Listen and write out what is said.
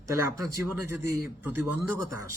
তাহলে আপনার জীবনে যদি প্রতিবন্ধকতা আসে।